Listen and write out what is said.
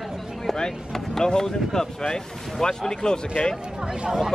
Right? No holes in the cups, right? Watch really close, okay?